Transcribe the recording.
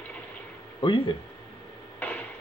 Oh yeah.